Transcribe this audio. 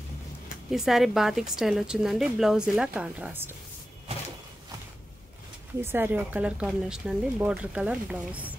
ఈ sari batik style వచ్చిందండి. Blouse ఇలా కాంట్రాస్ట్. ఈ శారీ ఒక కలర్ కాంబినేషన్ అండి, border colour blouse.